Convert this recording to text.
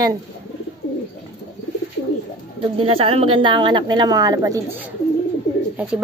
Yan. Itlog nila. Sana maganda ang anak nila mga kalapatids. Yan si